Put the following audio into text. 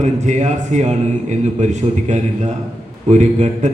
JRC ആണ് എന്ന് പരിശോധിക്കാനുള്ള ഒരു ഘട്ട.